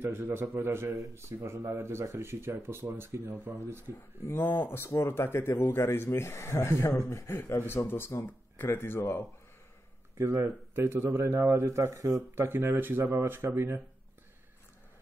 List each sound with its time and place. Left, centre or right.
0.0 s speech: right
4.3 s speech: left
10.1 s speech: right
12.4 s speech: right